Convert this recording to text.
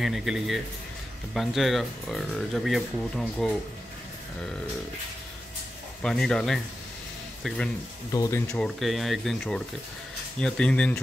महीने के लिए बन जाएगा। और जब भी आप कबूतरों को पानी डालें तकरीबन 2 दिन छोड़ के या 1 दिन छोड़ के या 3 दिन।